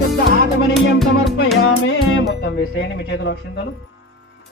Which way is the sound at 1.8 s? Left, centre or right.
Left.